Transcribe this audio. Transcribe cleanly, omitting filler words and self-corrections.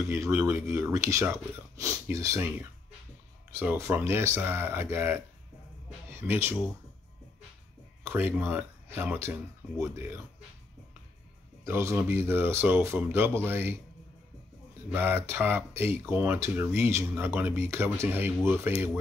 Is really, really good. Ricky Shotwell. He's a senior. So from that side, I got Mitchell, Craigmont, Hamilton, Wooddale. Those are going to be the, so from Double A, my top 8 going to the region are going to be Covington, Haywood, Fayette.